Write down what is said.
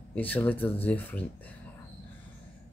It's a little different.